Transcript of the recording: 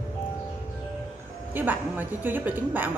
Chứ bạn mà chưa giúp được chính bạn.